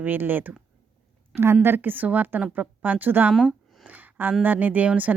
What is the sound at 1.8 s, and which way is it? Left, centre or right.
A woman's voice, right.